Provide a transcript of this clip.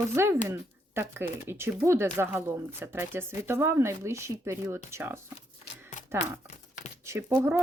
Він таки, і чи буде загалом ця Третя світова в найближчий період часу? Так, чи погрожує